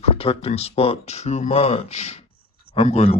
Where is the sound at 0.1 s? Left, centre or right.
Left.